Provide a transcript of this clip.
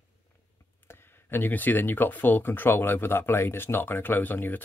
And you can see then you've got full control over that blade. It's not going to close on you at